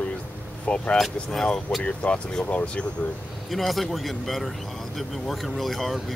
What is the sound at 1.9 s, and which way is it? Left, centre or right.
Speech, left.